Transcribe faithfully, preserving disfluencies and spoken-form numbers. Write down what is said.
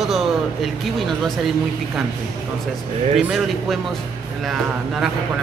Todo el kiwi nos va a salir muy picante. Entonces, Eso. Primero licuemos la naranja con la